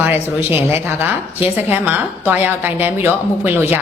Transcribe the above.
တယ်ဆိုလို့ရှိရင်လည်းဒါကရဲစခန်းမှာသွားရောက်တိုင်တန်းပြီးတော့အမှုဖွင့်လို့ရ။